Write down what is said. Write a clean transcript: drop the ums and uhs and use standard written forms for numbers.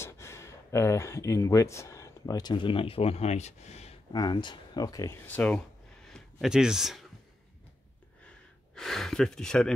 in width by 294 in height. And okay, so it is 50 centimeters.